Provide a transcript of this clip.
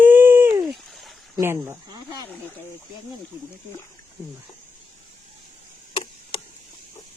แม่นบ่ หาทางให้ใจเสียเงินถิ่นซื่อ แม่นบ่